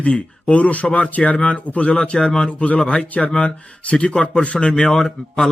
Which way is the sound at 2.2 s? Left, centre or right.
Centre.